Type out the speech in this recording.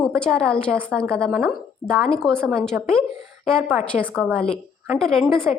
ఉపచారాలు చేస్తాం కదా మనం, దానికోసం అని చెప్పి ఏర్పాటు చేసుకోవాలి. అంటే రెండు సెట్.